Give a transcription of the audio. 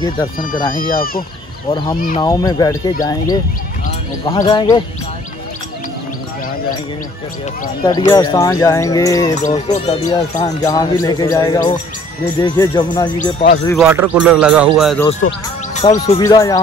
ये दर्शन कराएंगे आपको। और हम नाव में बैठ के जाएंगे। और कहाँ जाएंगे? जाएंगे तटिया स्थान जाएंगे दोस्तों, तटिया स्थान जहाँ भी लेके जाएगा वो। ये देखिए जमुना जी के पास भी वाटर कूलर लगा हुआ है दोस्तों, सब सुविधा यहाँ।